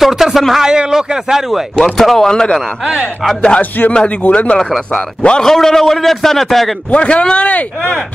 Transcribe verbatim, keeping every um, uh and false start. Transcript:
Tortarsan maxaa ayaga loo kala saari waayey? War talow annagana Cabdixaashiyo Mahdi Guuleed ma la kala saaray? Waar qowdhana weli dheegtaana taagan. War kalamaaney.